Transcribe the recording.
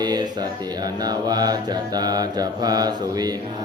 bhavissati anavajjatā ca phāsuvihāro